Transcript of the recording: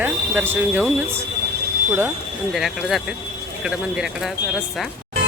दर्शन घेऊनच पुढं मंदिराकडे जाते. इकडं मंदिराकडे रस्ता.